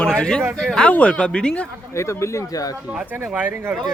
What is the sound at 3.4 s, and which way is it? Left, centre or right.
Speech, right.